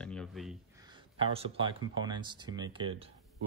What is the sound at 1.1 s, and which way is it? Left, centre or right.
Speech, centre.